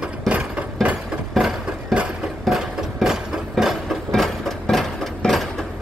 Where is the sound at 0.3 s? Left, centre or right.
Centre.